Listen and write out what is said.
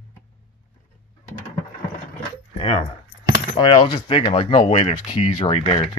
Damn. I mean, I was just thinking, like, no way there's keys right there, too.